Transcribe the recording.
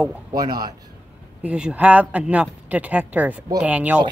Why not? Because you have enough detectors, Daniel.